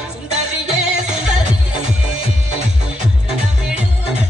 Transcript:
சுந்தரியே சுந்தரி.